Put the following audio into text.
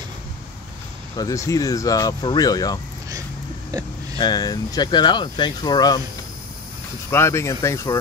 Because this heat is for real, y'all. And check that out. And thanks for subscribing, and thanks for